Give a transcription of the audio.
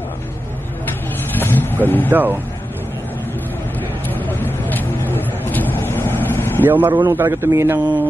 Ganda oh. Hindi ako marunong talaga tumingin ng